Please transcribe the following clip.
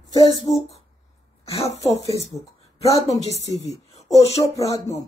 Facebook, I have four Facebook. Proud Mom Gist TV, Osho Proud Mom.